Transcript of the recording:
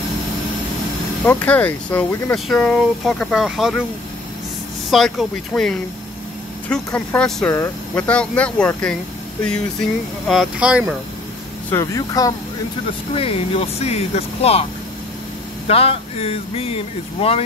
Okay, so we're gonna talk about how to cycle between two compressor without networking using a timer. So if you come into the screen, you'll see this clock. That is mean it's running.